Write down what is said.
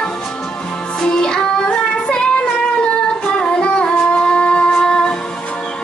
幸せなのかな。